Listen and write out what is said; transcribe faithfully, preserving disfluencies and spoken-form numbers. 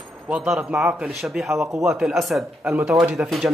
وضرب معاقل الشبيحة وقوات الأسد المتواجدة في جميع.